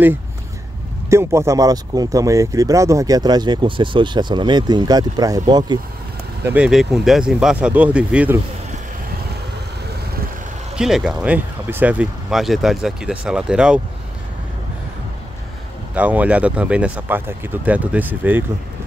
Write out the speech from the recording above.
Tem um porta-malas com tamanho equilibrado. Aqui atrás vem com sensor de estacionamento, engate para reboque. Também vem com desembaçador de vidro. Que legal, hein? Observe mais detalhes aqui dessa lateral. Dá uma olhada também nessa parte aqui do teto desse veículo.